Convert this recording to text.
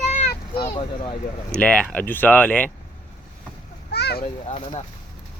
હા, બસ ચલો, આવી જાઓ. લે, હજુ લે. ખવડાવી દે. આ ના ના.